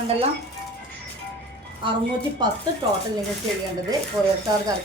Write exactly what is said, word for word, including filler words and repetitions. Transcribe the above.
ഉണ്ടല്ലോ. അറുന്നൂറ്റി പത്ത് ടോട്ടൽ നിങ്ങൾ ചെയ്യേണ്ടത്. Courier charge.